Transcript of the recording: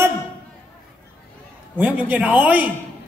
Nguyễn Hồng Nhung về rồi.